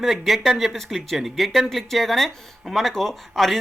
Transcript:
మీద గెట్ అని చెప్పేసి క్లిక్ చేయండి. గెట్ అని క్లిక్ చేయగానే మనకు ఆ